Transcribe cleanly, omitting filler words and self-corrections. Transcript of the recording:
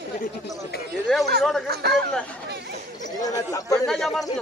இதே உயிரோட இருக்கிறது தெரியல. என்ன.